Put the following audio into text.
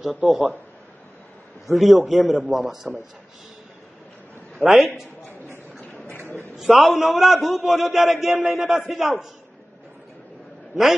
જતો હોય, video game રમવામાં સમય જાય, રાઈટ? સાવ નવરા ધૂપ છો ત્યારે ગેમ લઈને બેસી જાવ નહીં.